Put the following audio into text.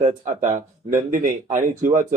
आता नंदिनी आणि जीवाचं.